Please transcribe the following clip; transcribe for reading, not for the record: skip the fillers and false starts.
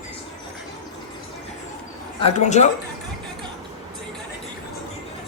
আর একটু মাংস নাও।